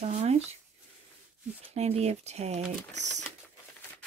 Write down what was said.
Side, and plenty of tags.